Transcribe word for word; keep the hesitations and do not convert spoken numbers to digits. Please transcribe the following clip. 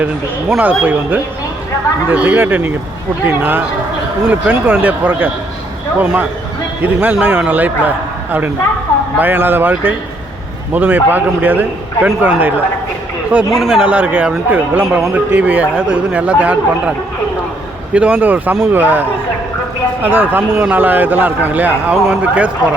ரெண்டு மூணாவது போய் வந்து இந்த சிகரெட்டை நீங்கள் பிடிச்சிங்கன்னா உங்களுக்கு பெண் குழந்தைய பிறக்காது, போதுமா? இதுக்கு மேலே என்னங்க வேணும் லைஃப்பில் அப்படின்னு. பயம் இல்லாத வாழ்க்கை, முதுமையை பார்க்க முடியாது, பெண் குழந்தை இல்லை. ஸோ மூணுமே நல்லா இருக்குது அப்படின்ட்டு விளம்பரம் வந்து டிவி அது இதுன்னு எல்லாத்தையும் ஆட் பண்ணுறாங்க. இது வந்து ஒரு சமூக, அதாவது சமூக நல இதெல்லாம் இருக்காங்க இல்லையா, அவங்க வந்து கேஸ் போடுறாங்க.